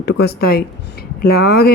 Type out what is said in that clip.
పుట్టుకొస్తాయి. ఇలాగే.